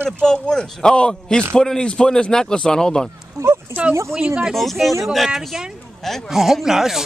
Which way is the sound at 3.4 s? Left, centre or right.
Right.